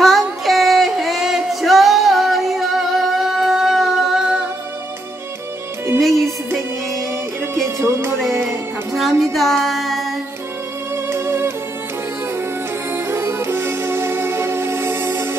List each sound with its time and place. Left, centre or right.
0.0 s music: centre
5.9 s music: centre
8.9 s music: centre
11.1 s music: right
12.9 s music: right